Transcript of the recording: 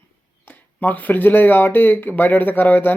మాకు ఫ్రిడ్జ్ లేదు కాబట్టి బయట పెడితే ఖరాబ్ అవుతుంది.